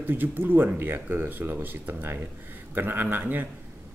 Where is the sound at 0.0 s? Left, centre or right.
Right.